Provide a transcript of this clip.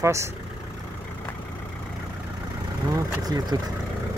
Фас. Ну, такие тут.